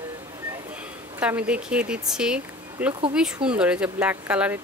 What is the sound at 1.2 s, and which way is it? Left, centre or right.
A woman's voice, centre.